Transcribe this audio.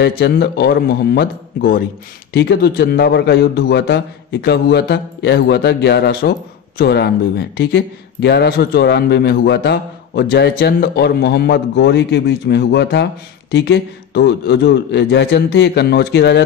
जयचंद और मोहम्मद गौरी। ठीक है, तो चंदावर का युद्ध हुआ था, ये कब हुआ था? यह हुआ था 1194 में। ठीक है, 1194 में हुआ था और जयचंद और मोहम्मद गौरी के बीच में हुआ था। ठीक है, तो जो जयचंद थे कन्नौज के राजा।